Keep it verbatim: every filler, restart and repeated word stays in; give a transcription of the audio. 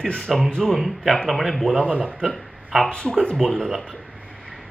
ती समजून त्याप्रमाणे बोलावं लागतं, आपसुकच बोललं जातं.